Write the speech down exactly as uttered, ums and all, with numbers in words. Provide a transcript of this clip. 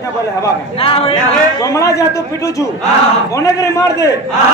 ବୋଇଲେ ହେବା। ଚମଡ଼ା ଯେହେତୁ ପିଟୁଛୁ, ଅନେକରେ ମାର ଦେ।